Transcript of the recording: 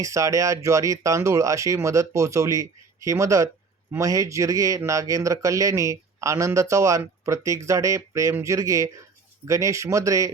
साड्या, ज्वारी, तांदूळ अशी मदत पोहोचवली. ही मदत महेश जिरगे, नागेंद्र कल्याणी, आनंद चव्हाण, प्रतीक झाडे, प्रेम जिरगे, गणेश मद्रे.